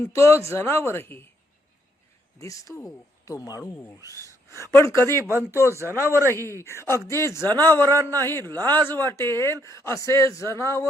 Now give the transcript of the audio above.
तो जनावरही. दिसतो तो माणूस, पण कधी बनतो जनावरही. अगदी जनावरांनाही लाज वाटेल असे जनावर.